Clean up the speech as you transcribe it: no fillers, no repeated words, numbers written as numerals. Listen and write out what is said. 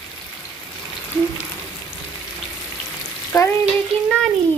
करेले की नानी।